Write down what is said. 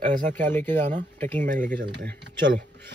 ऐसा क्या लेके जाना, ट्रैकिंग बैग लेके चलते हैं। चलो।